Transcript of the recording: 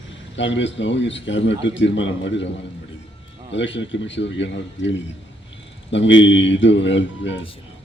ಕಾಂಗ್ರೆಸ್ ನಾವು ಈ ಕ್ಯಾಬಿನೆಟ್ ತೀರ್ಮಾನ ಮಾಡಿ ರವಾನೆ ಮಾಡಿದ್ವಿ. ಎಲೆಕ್ಷನ್ ಕಮಿಷನ್ ಅವ್ರಿಗೆ ಏನಾದ್ರು ಹೇಳಿದ್ದೀವಿ, ನಮಗೆ ಇದು.